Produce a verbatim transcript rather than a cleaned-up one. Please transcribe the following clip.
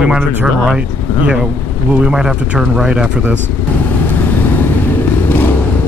We might have to turn right. Oh. Yeah, well, we might have to turn right after this.